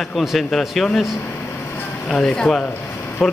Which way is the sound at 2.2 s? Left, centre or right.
Centre.